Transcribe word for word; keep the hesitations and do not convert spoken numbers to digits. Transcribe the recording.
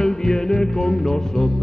Él viene con nosotros.